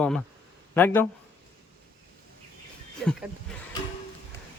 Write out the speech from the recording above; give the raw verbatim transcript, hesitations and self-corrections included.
આમાં નાખ દઉં.